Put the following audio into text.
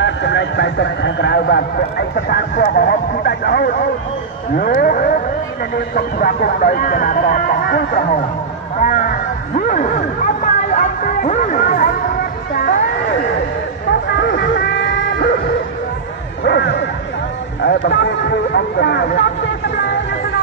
ចំណែកបែកទឹកខាងក្រៅបាទពួកឯកស្ថានពណ៌ក្រហមគឺដាច់រហូតលោកអ្នកនាងសូមស្វាគមន៍ដោយកីឡាករបង្គោលក្រហម ចាអមបាយអមទៀតអមទៀតចាពុកអាណា ហើយបង្គោលគឺអង្គ ចាសូមជាសម្លេងនៅក្នុង។